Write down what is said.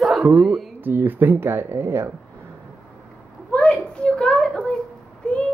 Who do you think I am? What? You got, like, things.